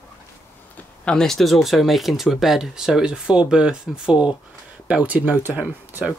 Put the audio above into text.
And this does also make into a bed, so it's a 4 berth and 4 belted motorhome. So